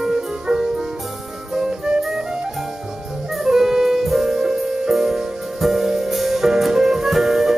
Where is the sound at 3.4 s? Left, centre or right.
Centre.